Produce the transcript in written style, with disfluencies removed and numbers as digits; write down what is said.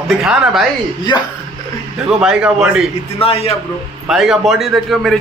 दिखा ना भाई। या देखो भाई का बॉडी इतना ही है ब्रो। भाई का बॉडी देखो मेरे।